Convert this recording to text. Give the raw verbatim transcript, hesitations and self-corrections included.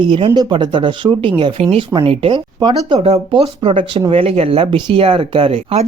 இரண்டு படத்தோட ஷூட்டிங்கை ஃபினிஷ் பண்ணிட்டு படத்தோட போஸ்ட் ப்ரொடக்ஷன் வேலைகளில் பிஸியாக இருக்காரு.